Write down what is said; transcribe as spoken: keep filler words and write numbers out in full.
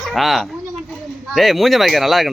ஆ, டேய், மூஞ்ச மறைக்க நல்லா இருக்கு.